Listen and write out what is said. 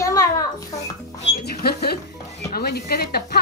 Ama dikkat et de.